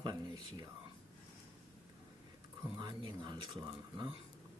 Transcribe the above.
ဖိုင်လေးရှိအောင်9525ဆိုရမှာနော်။